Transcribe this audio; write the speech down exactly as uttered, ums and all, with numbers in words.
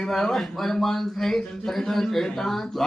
मन्त्रे Treta.